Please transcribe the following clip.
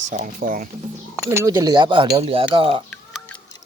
2 ฟอง ไม่รู้จะเหลือเปล่า เดี๋ยวเหลือก็